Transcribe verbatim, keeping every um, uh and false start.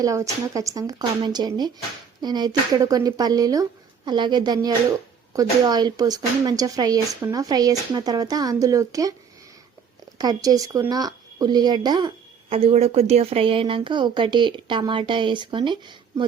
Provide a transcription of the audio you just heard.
ఎలా వచ్చిందో ఖచ్చితంగా కామెంట్ చేయండి. నేనైతే ఇక్కడ కొన్ని పల్లీలు అలాగే ధనియాలు కొద్దిగా ఆయిల్ పోసుకొని మంచిగా ఫ్రై చేసుకున్నా. ఫ్రై చేసుకున్న తర్వాత అందులోకి కట్ చేసుకున్న ఉల్లిగడ్డ అది కూడా కొద్దిగా ఫ్రై అయినాక ఒకటి టమాటా వేసుకొని.